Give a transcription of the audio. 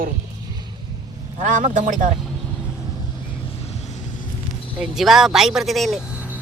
ಆರಾಮಾಗಿ ದಮ್ ಹೊಡಿತಾವ್ರೆ. ಜೀವ ಬಾಯಿಗೆ ಬರ್ತಿದೆ ಇಲ್ಲಿ.